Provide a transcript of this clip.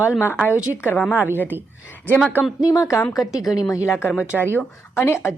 હોલમાં આયોજિત કરવામાં આવી હતી, જેમાં કંપનીમાં કામ કરતી ઘણી મહિલા કર્મચારીઓ અને